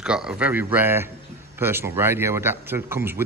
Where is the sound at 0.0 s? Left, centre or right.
Centre.